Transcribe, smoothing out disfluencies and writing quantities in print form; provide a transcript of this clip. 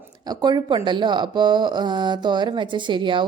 കൊഴുപ്പുണ്ടല്ലോ, അപ്പോൾ തോരൻ വെച്ചാൽ ശരിയാവും.